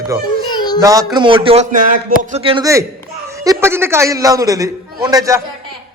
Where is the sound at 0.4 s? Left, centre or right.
Centre.